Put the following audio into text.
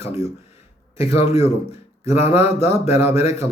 Kalıyor. Tekrarlıyorum. Granada berabere kalıyor.